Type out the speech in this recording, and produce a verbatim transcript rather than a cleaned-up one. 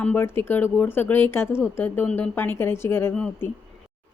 आंबट, तिखट, गोड सगळं एकातच होतं, दोन दोन पाणी करायची गरज नव्हती.